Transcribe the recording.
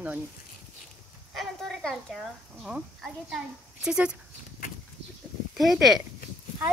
のに。多分取れたんちゃう？あげたい。ちょちょちょ。手で。